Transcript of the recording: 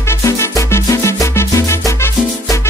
(no speech)